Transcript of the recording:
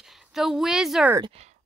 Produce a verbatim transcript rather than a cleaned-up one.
The wizard.